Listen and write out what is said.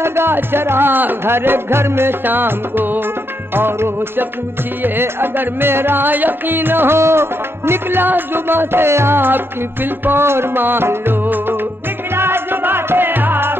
लगा चराग हर घर में शाम को। औरों से पूछिए अगर मेरा यकीन हो, निकला जुबां से आपकी फिलफौर मान लो। निकला जुबां से।